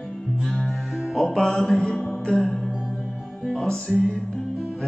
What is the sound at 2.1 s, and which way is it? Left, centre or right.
Music, left.